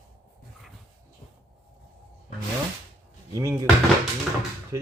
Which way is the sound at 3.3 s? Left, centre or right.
Centre.